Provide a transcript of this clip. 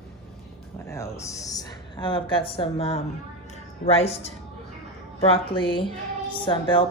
What else? I've got some riced broccoli, some bell